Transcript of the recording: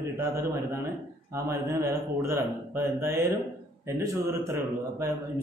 കിട്ടാത്തൊരു മരുന്നാണ്. ആ മരുന്നിന് വില കൂടുതലാണ്. അപ്പോൾ എന്തായാലും എൻ്റെ ഷുഗർ ഇത്രയേ ഉള്ളൂ. അപ്പോൾ.